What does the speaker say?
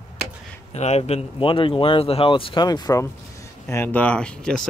And I've been wondering where the hell it's coming from, and I guess